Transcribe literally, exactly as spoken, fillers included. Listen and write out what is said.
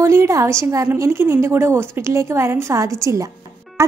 ജോലിയുടെ ആവശ്യം കാരണം എനിക്ക് നിന്റെ കൂടെ ഹോസ്പിറ്റലിലേക്ക് വരാൻ സാധിച്ചില്ല.